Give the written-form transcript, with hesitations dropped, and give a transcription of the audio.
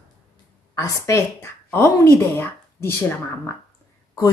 Aspetta, ho un'idea, dice la mamma.